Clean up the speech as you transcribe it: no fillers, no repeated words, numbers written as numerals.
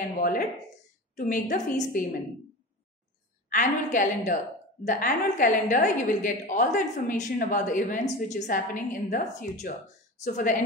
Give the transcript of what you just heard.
Wallet to make the fees payment. Annual calendar. The annual calendar, you will get all the information about the events which is happening in the future. So for the